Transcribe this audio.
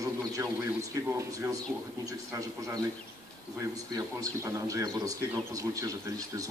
Oddziału Wojewódzkiego Związku Ochotniczych Straży Pożarnych w województwie opolskim, pana Andrzeja Borowskiego. Pozwólcie, że te listy